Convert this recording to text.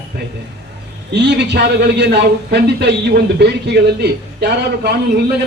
ಆಗ್ತಾ ಇದೆ. ಈ ವಿಚಾರಗಳಿಗೆ ನಾವು ಖಂಡಿತ ಈ ಒಂದು ಬೇಡಿಕೆಗಳಲ್ಲಿ ಯಾರು ಕಾನೂನು ಉಲ್ಲಂಘನೆ.